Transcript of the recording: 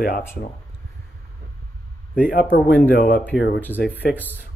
Optional. The upper window up here, which is a fixed